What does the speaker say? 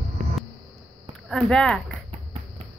I'm back.